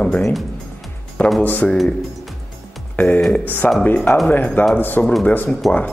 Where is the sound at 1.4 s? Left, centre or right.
Left.